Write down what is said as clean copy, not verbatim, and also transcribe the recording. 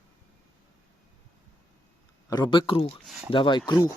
Роби круг. Давай, круг.